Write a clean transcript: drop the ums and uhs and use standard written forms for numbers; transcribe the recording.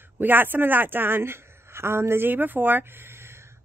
We got some of that done the day before.